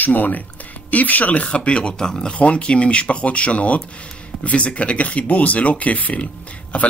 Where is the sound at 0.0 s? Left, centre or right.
Left.